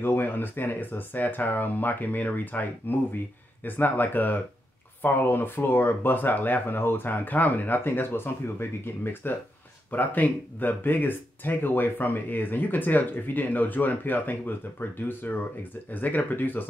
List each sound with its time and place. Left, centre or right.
0.0 s speech: left